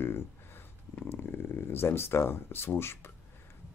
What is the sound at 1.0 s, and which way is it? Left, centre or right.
Speech, left.